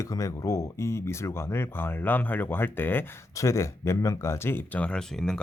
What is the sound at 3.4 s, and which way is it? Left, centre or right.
Speech, left.